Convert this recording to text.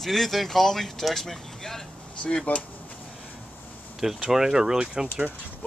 If you need anything, call me, text me. You got it. See you, bud. Did a tornado really come through?